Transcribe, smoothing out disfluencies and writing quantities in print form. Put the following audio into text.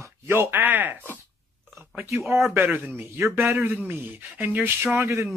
Yo ass. Like, you are better than me. You're better than me. And you're stronger than me.